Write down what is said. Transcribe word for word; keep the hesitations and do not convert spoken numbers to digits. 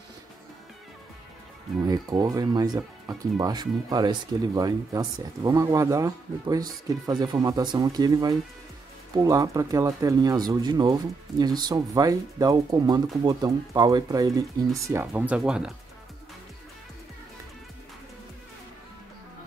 No recover, mas aqui embaixo me parece que ele vai dar certo. Vamos aguardar, depois que ele fazer a formatação aqui, ele vai pular para aquela telinha azul de novo e a gente só vai dar o comando com o botão Power para ele iniciar. Vamos aguardar.